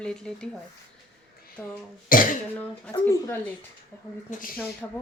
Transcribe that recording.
লেটই হয়, তো সেই জন্য আজকে পুরো লেট। এখন বিছনা টিছনা উঠাবো।